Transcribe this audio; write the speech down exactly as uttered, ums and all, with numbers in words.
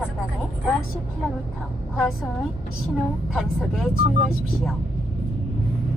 전방에 오십 킬로미터 과속 및 신호 단속에 주의하십시오.